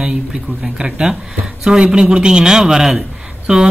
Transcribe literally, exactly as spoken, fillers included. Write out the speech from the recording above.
இப்படி கொடுக்குறேன் கரெக்டாக. ஸோ இப்படி கொடுத்தீங்கன்னா வராது. ஸோ.